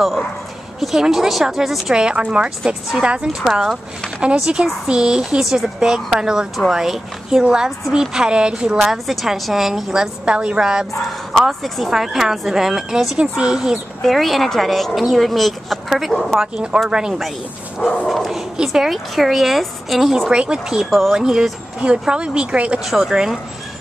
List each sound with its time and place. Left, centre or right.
0.7 s speech: centre
2.0 s speech: centre
8.7 s a woman's voice: centre
10.2 s speech: centre
11.4 s speech: centre
14.0 s a woman's voice: centre
18.0 s a woman's voice: centre
21.7 s speech: right
22.8 s speech: centre